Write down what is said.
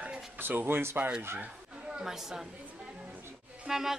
So who inspires you? My son. My mother.